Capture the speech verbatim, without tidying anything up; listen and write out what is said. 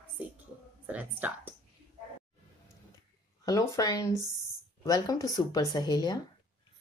શીખીએ. So let's start. Hello friends, welcome to Super Saheliya.